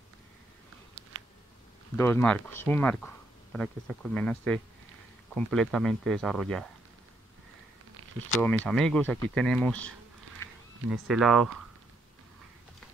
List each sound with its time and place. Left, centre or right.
1.0 s a sound: right
2.0 s speech: centre
8.6 s speech: centre